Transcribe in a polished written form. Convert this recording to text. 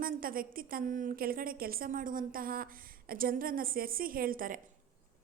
ಶ್ರೀಮಂತ ವ್ಯಕ್ತಿ ತನ್ನ ಕೆಳಗಡೆ ಕೆಲಸ ಮಾಡುವಂತಹ ಜನರನ್ನು ಸೇರಿಸಿ ಹೇಳ್ತಾರೆ.